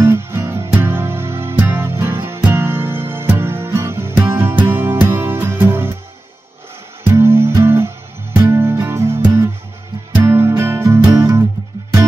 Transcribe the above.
(no speech)